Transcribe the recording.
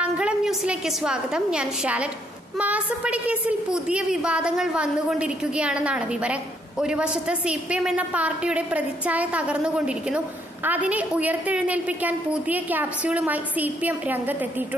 മംഗളം ന്യൂസിലേക്ക് സ്വാഗതം. ഞാൻ ഷാലറ്റ്. മാസപ്പടി കേസിൽ പുതിയ വിവാദങ്ങൾ വന്നുകൊണ്ടിരിക്കുകയാണെന്നാണ് വിവരം. ഒരു വശത്ത് CPM എന്ന പാർട്ടിയുടെ പ്രതിച്ഛായ തകർന്നുകൊണ്ടിരിക്കുന്നു. അതിനെ ഉയർത്തെഴുന്നേൽപ്പിക്കാൻ പുതിയ ക്യാപ്സ്യൂളുമായി CPM രംഗത്തെത്തിയിട്ടുണ്ട്.